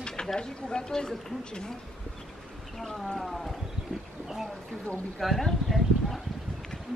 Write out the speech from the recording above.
Даже когато е заключено, се заобикаля, е така.